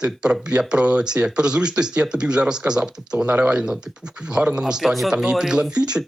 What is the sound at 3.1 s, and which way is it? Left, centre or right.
Speech, right.